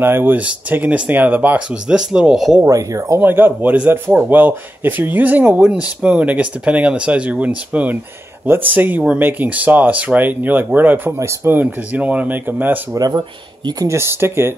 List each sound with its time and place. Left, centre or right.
0.0 s speech: right; by 2.6 s centre
2.6 s speech: right
3.2 s speech: right
13.8 s speech: right